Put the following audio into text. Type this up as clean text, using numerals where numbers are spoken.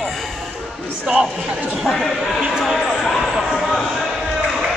Stop!